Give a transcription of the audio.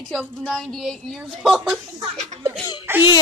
Of 98 years old. Yeah.